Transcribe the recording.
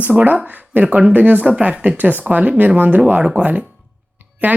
కూడా మీరు కంటిన్యూస్గా ప్రాక్టీస్ చేసుకోవాలి, మీరు మందులు వాడుకోవాలి.